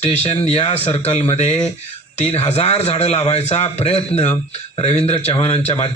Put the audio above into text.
Station या सर्कलमध्ये 3000 झाडं लावायचा प्रयत्न रवींद्र चव्हाणांच्या माध्यमातून.